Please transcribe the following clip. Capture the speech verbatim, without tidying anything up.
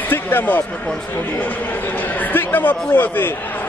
Stick them up. Stick them up, Rosie.